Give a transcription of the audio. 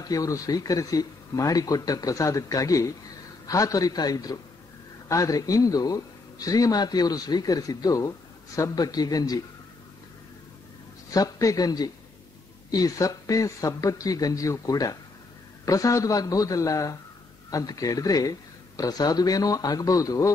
ಶ್ರೀಮಾತೆಯವರು ಸ್ವೀಕರಿಸಿ ಮಾಡಿಕೊಟ್ಟ ಪ್ರಸಾದಕ್ಕಾಗಿ ಹಾತೊರಿತಾ ಇದ್ರು. ಆದರೆ ಇಂದು ಶ್ರೀಮಾತೆಯವರು ಸ್ವೀಕರಿಸಿದ್ದು ಸಬ್ಬಕ್ಕಿ ಗಂಜಿ, ಸಪ್ಪೆ ಗಂಜಿ. ಈ ಸಪ್ಪೆ ಸಬ್ಬಕ್ಕಿ ಗಂಜಿಯು ಕೂಡ ಪ್ರಸಾದವಾಗಬಹುದಲ್ಲ ಅಂತ ಕೇಳಿದ್ರೆ ಪ್ರಸಾದವೇನೋ ಆಗಬಹುದು.